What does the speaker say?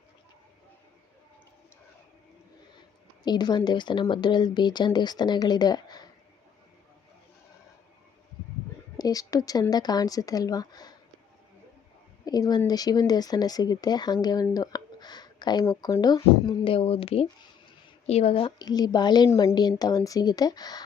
ಇದು ಒಂದು ದೇವಸ್ಥಾನ. ಮದ್ದೂರಲ್ಲಿ ಬೇಜಾನ್ ದೇವಸ್ಥಾನಗಳಿದೆ. ಎಷ್ಟು ಚೆಂದ ಕಾಣಿಸುತ್ತೆ ಅಲ್ವಾ. ಇದು ಒಂದು ಶಿವನ ದೇವಸ್ಥಾನ ಸಿಗುತ್ತೆ. ಹಾಗೆ ಒಂದು ಕೈ ಮುಕ್ಕೊಂಡು ಮುಂದೆ ಹೋದ್ವಿ. ಇವಾಗ ಇಲ್ಲಿ ಬಾಳೆಹಣ್ಣು ಮಂಡಿ ಅಂತ ಒಂದು ಸಿಗುತ್ತೆ.